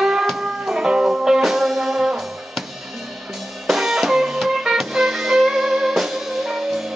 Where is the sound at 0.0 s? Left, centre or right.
Centre.